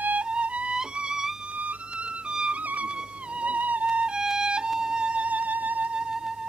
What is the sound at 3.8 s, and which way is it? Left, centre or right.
Music, right.